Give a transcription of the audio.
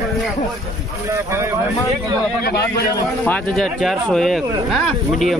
5401 medium.